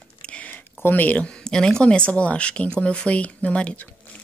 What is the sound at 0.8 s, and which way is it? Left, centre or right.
A woman's voice, left.